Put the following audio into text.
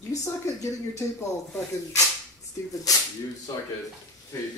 You suck at getting your tape all fucking stupid. You suck at taping.